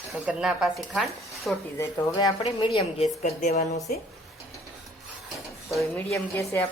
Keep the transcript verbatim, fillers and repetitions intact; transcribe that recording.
નકર ના પાછી ખાંડ ચોંટી જાય. તો હવે આપણે મીડિયમ ગેસ કરી દેવાનો છે. તો મીડિયમ ગેસે.